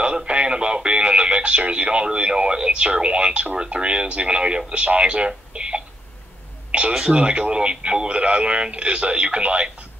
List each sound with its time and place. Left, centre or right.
0.0 s speech: right
7.0 s speech: right